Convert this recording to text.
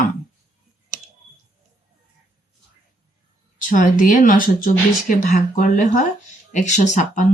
6 দিয়ে 924কে ভাগ করলে হয় 156।